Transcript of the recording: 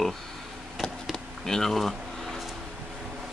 You know.